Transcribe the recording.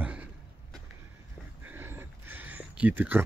Какие-то